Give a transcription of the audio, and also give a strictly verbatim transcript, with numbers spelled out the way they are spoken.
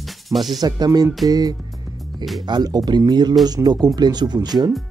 Más exactamente, eh, al oprimirlos no cumplen su función.